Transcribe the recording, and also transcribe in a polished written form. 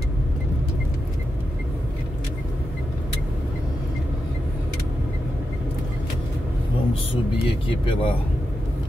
Vamos subir aqui pela